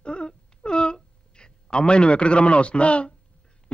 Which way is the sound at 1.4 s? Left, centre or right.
Left.